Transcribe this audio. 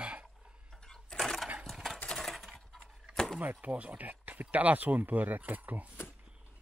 Lumet pois otettu. Pitää alas suun pyörättää tuo.